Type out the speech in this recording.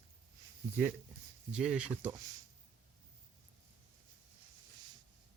Dzieje się to.